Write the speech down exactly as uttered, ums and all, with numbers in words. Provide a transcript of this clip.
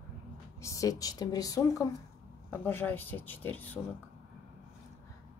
С сетчатым рисунком. Обожаю сетчатый рисунок.